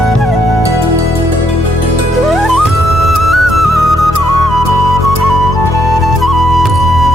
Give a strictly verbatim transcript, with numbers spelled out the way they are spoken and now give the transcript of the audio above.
(no speech)